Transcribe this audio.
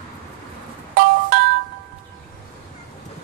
(no speech)